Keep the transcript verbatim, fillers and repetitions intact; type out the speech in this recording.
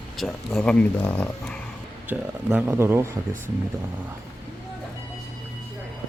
자, 나갑니다. 자, 나가도록 하겠습니다.